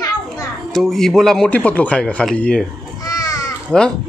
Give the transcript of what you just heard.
तो ये बोला मोटी पतलू खाएगा खाली ये। हाँ।